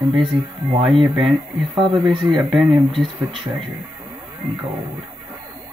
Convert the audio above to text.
And basically why he abandoned his father basically abandoned him just for treasure and gold.